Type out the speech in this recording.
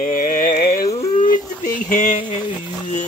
Ooh, it's a big hair.